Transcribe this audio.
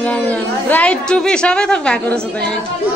Bride to be सबै थोक भएको रहेछ त यहाँ।